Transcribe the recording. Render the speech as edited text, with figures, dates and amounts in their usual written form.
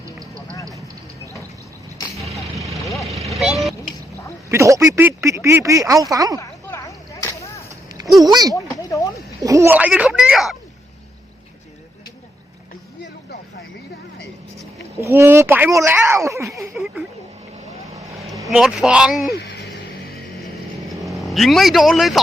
พี่โถพี่เอาซ้ำ อุ้ย ไม่โดน โอ้โหอะไรกันครับเนี่ย ไอ้เหี้ยลูกดอกใส่ไม่ได้ โอ้โหไปหมดแล้ว หมดฟอง ยิงไม่โดนเลย